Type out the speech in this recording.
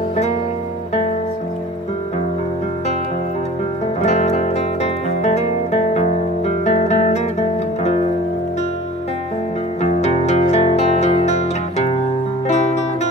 (no speech)